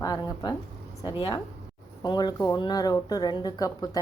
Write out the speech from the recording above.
பாருங்க, இப்போ சரியாக உங்களுக்கு 1.5 விட்டு 2 கப்பு.